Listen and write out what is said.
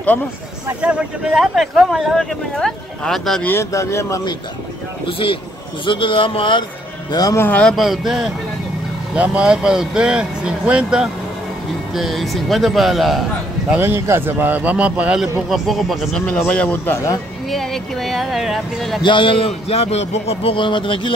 ¿Cómo? Más tarde porque me da hambre, como a la hora que me levante. Ah, está bien, mamita. Entonces, nosotros le vamos a dar para usted, le vamos a dar para usted 50 y 50 para la dueña de casa. Vamos a pagarle poco a poco para que no me la vaya a botar, ¿ah? Mira, es que vaya a dar rápido la Ya, pero poco a poco, más tranquila.